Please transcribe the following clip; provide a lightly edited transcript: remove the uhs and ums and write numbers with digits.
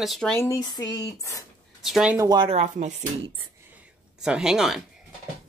Strain these seeds, strain the water off my seeds. So hang on.